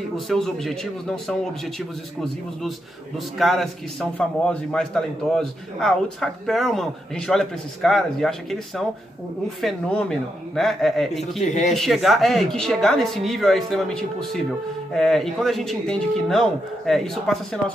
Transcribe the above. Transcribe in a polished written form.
Os seus objetivos não são objetivos exclusivos dos caras que são famosos e mais talentosos. Ah, o Itzhak Perlman, a gente olha para esses caras e acha que eles são um fenômeno, né? E que chegar nesse nível é extremamente impossível. E quando a gente entende que não, isso passa a ser nosso.